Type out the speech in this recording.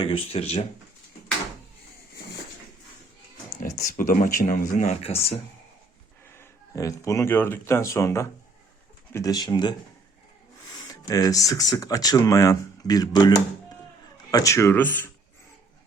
Göstereceğim. Evet, bu da makinamızın arkası. Evet, bunu gördükten sonra bir de şimdi sık sık açılmayan bir bölüm açıyoruz.